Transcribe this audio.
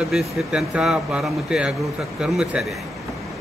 Base हे त्यांचा बारामती ॲग्रोचा कर्मचारी आहे.